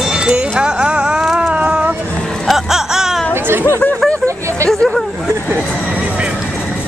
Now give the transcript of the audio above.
Oh, oh, oh. Oh, oh, oh.